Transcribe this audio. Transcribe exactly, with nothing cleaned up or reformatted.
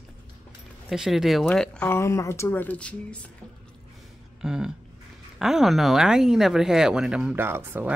They should have did what? All mozzarella cheese. Mm. I don't know. I ain't never had one of them dogs, so I.